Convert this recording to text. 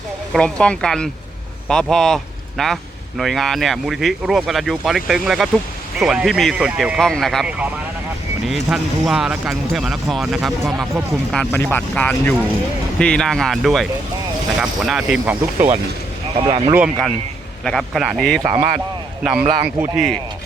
กรมป้องกันปภนะหน่วยงานเนี่ยมูลนิธิร่วมกตัญญูปอเต็กตึงและก็ทุกส่วนที่มีส่วนเกี่ยวข้องนะครับ วันนี้ท่านผู้ว่าราชการกรุงเทพมหานครนะครับ ก็มาควบคุมการปฏิบัติการอยู่ที่หน้างานด้วย นะครับ หัวหน้าทีมของทุกส่วนกำลังร่วมกันนะครับ ขณะนี้สามารถนำร่างผู้ที่